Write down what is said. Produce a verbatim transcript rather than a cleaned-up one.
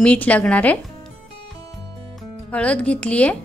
मीठ लागणार आहे, हळद घेतली आहे.